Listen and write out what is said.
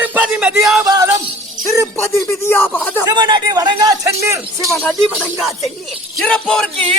திருப்பதி மதியாபாதம். திருப்பதி மிதியாபாதம். சிவனடி வணங்கா சென்னீர். சிவன் அடி வணங்கா சென்னீர். சிறப்பவர்க்கு.